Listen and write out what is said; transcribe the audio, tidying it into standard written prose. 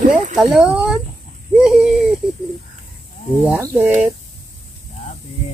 Yes, talon! Love it.